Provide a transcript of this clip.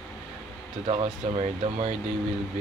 To the customer, the more they will be.